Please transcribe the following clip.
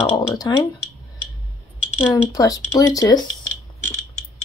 All the time. Then press Bluetooth.